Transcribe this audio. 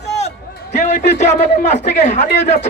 যে ঐতিহ্য আমাদের মাঝ থেকে হারিয়ে যাচ্ছে।